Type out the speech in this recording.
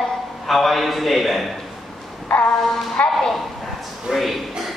How are you today, Ben? I'm happy. That's great.